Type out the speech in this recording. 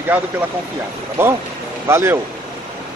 Obrigado pela confiança, tá bom? Valeu!